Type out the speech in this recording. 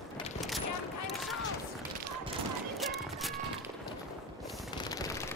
Sie haben keine Chance!